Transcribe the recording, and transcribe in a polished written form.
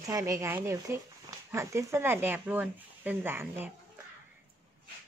Trai bé gái đều thích. Họa tiết rất là đẹp luôn, đơn giản đẹp.